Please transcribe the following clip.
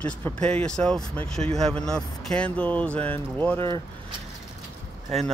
Just prepare yourself. Make sure you have enough candles and water. And